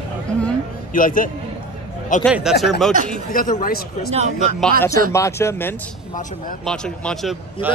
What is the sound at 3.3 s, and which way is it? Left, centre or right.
Speech, left.